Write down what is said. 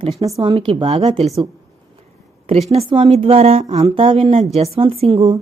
కృష్ణస్వామికి బాగా తెలుసు. కృష్ణస్వామి ద్వారా అంతా విన్న జస్వంత్ సింగు.